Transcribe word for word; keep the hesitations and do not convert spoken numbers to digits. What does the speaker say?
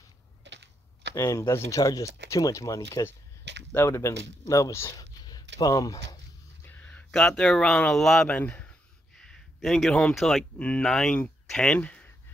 And doesn't charge us too much money, 'cause that would have been, that was from, got there around eleven, didn't get home till like nine ten.